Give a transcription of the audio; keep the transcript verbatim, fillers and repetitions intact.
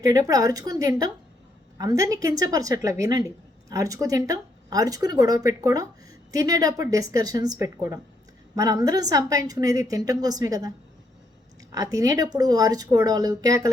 పెట్టేటప్పుడు అరుచుకుని తింటాం. అందరినీ కించపరచట్ల, వినండి. అరుచుకు తింటాం, అరుచుకుని గొడవ పెట్టుకోవడం, తినేటప్పుడు డిస్కషన్స్ పెట్టుకోవడం. మనందరం సంపాదించుకునేది తినటం కోసమే కదా. ఆ తినేటప్పుడు అరుచుకోవడాలు, కేకలు.